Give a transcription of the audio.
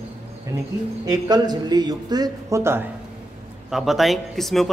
यानी कि एकल झिल्ली युक्त होता है। तो आप बताएं किसमें।